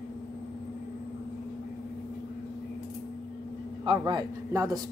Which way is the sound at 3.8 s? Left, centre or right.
Centre.